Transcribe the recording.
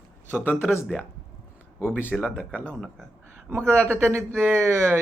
स्वतंत्रच द्या, ओबीसीला धक्का लावू नका. मग आता त्यांनी ते.